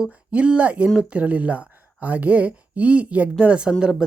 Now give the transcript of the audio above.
ಇಲ್ಲ ಎನ್ನುತ್ತಿರಲಿಲ್ಲ. ಹಾಗೆ ಈ ಯಜ್ಞದ ಸಂದರ್ಭ.